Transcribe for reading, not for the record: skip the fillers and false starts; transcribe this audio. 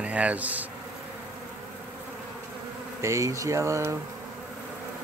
Has beige yellow.